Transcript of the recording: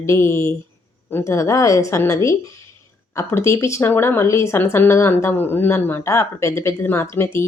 ఉంటుంది కదా సన్నది, అప్పుడు తీపిచ్చినా కూడా మళ్ళీ సన్న సన్నగా అంతా ఉందన్నమాట. అప్పుడు పెద్ద పెద్దది మాత్రమే.